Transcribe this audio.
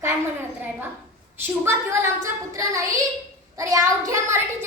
काय म्हणत रायबा, शिवबा केवळ आमचा पुत्र नाही, तर या अवघ्या मराठी.